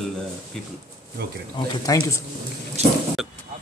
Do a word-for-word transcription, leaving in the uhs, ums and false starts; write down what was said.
People. Okay. Okay, thank you sir.